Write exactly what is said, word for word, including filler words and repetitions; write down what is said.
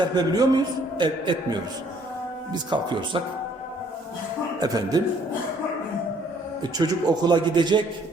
Serpebiliyor muyuz? Et, etmiyoruz. Biz kalkıyorsak efendim çocuk okula gidecek.